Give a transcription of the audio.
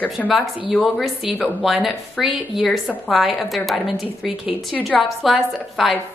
Box, you will receive one free year supply of their vitamin D3 K2 drops plus 5